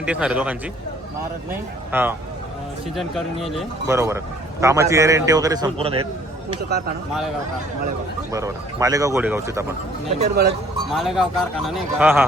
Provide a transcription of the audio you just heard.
असणार आहे दोघांची? मारत नाही. हा. सीजन करून येले. बरोबर. कामाची गॅरंटी वगैरे संपूर्ण आहेत. कारखाना? माळेगाव कारखाना. माळेगाव. बरोबर. मालेगाव, गोडेगावचे आपण. नाही, मालेगाव कारखाना नाही का? हा.